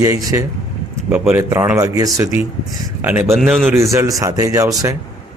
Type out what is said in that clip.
જાય છે બપોરે 3 વાગ્યે સુધી અને બંનેનું રિઝલ્ટ સાથે જ આવશે.